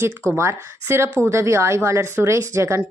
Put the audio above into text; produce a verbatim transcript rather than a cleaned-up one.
குமார், சிறப்பு உதவி ஆய்வாளர் சுரேஷ் ஜெகன்.